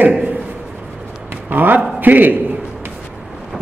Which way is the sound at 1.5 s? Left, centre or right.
Right.